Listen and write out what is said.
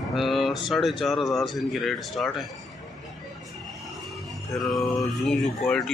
4500 से इनके rate start हैं। फिर जो जो क्वालिटी।